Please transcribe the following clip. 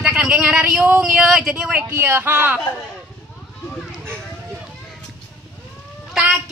Kan ge ngarariung ye, jadi we kieu ha. Tah.